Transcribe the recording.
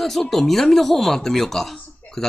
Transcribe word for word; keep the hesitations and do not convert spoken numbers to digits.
ちょっと南の方回ってみようか。